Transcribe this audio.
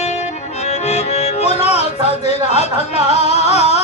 कुणाचा दिला धंदा.